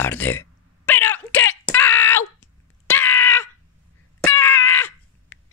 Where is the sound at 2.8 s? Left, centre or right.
Centre.